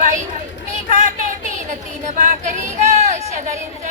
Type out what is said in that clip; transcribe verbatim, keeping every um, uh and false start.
बाई, मी खाते तीन तीन भाकरी ग, शेजारींचं.